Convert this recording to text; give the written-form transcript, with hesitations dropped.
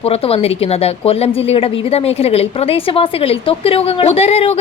പുറത്തു വന്നിരിക്കുന്നത്. കൊല്ലം ജില്ലയുടെ വിവിധ മേഖലകളിൽ പ്രദേശവാസികളിൽ ത്വക്ക് രോഗങ്ങൾ, ഉദരരോഗ